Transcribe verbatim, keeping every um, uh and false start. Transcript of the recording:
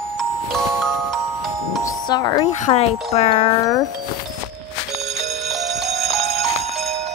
Sorry, Hyper.